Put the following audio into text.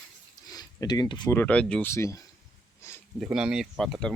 এটি কিন্তু পুরোটাই জুসি। দেখুন, আমি এই পাতাটার।